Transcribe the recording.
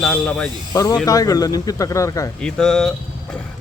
आणला पाहिजे. परवा काय घडलं नेमकी, तक्रार काय? इथं.